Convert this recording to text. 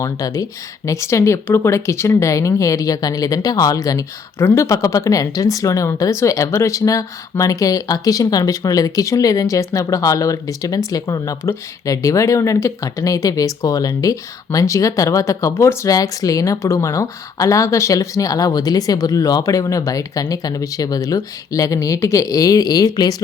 బావుంటది. నెక్స్ట్ అండి, ఎప్పుడు కూడా kitchen dining area కానీ, లేదంటే హాల్ గానీ 2 పక్కపక్కనే ఎంట్రన్స్లోనే ఉంటది. సో, ఎవరొచ్చినా మనకి ఆ కిచెన్ కనిపించకుండా, లేదా కిచెన్లో ఏదైనా చేస్తున్నప్పుడు హాల్లో వరకు డిస్టర్బెన్స్ లేకుండా ఉన్నప్పుడు ఇలా డివైడ్ అయి ఉండడానికి కర్టెన్ అయితే వేసుకోవాలండి మంచిగా. తర్వాత కబోర్డ్స్, ర్యాక్స్ లేనప్పుడు మనం అలాగా షెల్ఫ్స్ని అలా వదిలేసే బదులు, లోపడేమైనా బయటకు అన్నీ కనిపించే బదులు ఇలాగ నీట్గా ఏ ఏ ప్లేస్లో.